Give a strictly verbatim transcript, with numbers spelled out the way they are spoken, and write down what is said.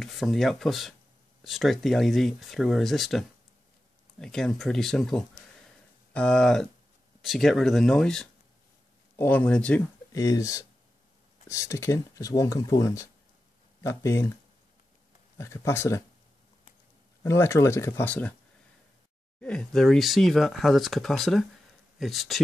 From the output straight to the L E D through a resistor. Again, pretty simple. Uh, to get rid of the noise, all I'm gonna do is stick in just one component, that being a capacitor, an electrolytic capacitor. Okay, the receiver has its capacitor. It's two.